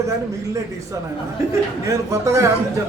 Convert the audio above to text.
కానీ మిగిలినట్టు ఇస్తాను ఆయన. నేను కొత్తగా.